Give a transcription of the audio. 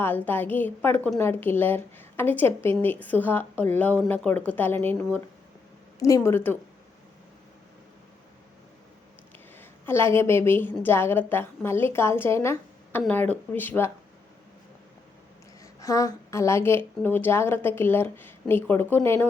పాలు తాగి పడుకున్నాడు కిల్లర్ అని చెప్పింది సుహ ఒళ్ళో ఉన్న కొడుకు తలని నిమురుతూ. అలాగే బేబీ, జాగ్రత్త, మళ్ళీ కాల్ చేయనా అన్నాడు విశ్వ. హా అలాగే, నువ్వు జాగ్రత్త కిల్లర్, నీ కొడుకు నేను.